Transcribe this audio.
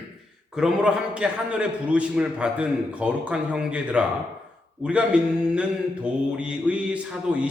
그러므로 함께 하늘의 부르심을 받은 거룩한 형제들아, 우리가 믿는 도리의 사도.